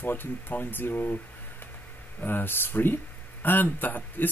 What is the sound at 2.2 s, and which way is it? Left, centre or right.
Speech, left.